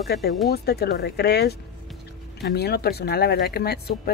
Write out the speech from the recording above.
Que te guste, que lo recrees. A mí en lo personal, la verdad que me súper